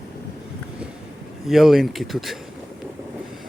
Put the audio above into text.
Ялинки тут.